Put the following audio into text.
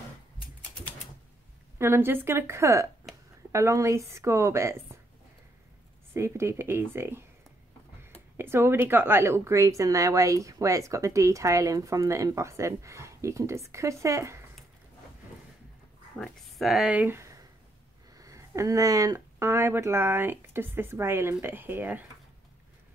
And I'm just going to cut along these score bits. Super duper easy. It's already got like little grooves in there where it's got the detailing from the embossing. You can just cut it like so. And then I would like just this railing bit here.